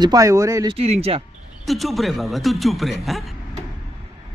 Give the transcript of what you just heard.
पायवर येईल स्टिअरिंगच्या. तू चुप रे बाबा, तू चुप रे. हा.